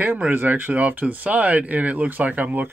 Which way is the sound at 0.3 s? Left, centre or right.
Right.